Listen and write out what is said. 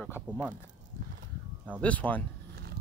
A couple months. Now this one,